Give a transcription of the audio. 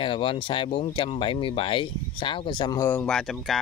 Là bonsai 477, 6 cái sâm hương 300k.